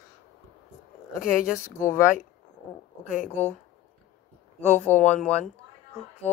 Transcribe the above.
Okay, just go right. Okay, go. Go 4 1 1. 4.